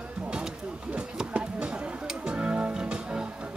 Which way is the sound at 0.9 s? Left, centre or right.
Right.